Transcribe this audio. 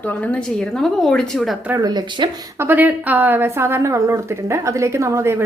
അങ്ങനെയൊന്നും ചെയ്യരുത്, നമുക്ക് ഓടിച്ചു വിടുക, അത്രേ ഉള്ളൂ ലക്ഷ്യം. അപ്പോൾ അതേ സാധാരണ വെള്ളം എടുത്തിട്ടുണ്ട്. അതിലേക്ക് നമ്മളതേ.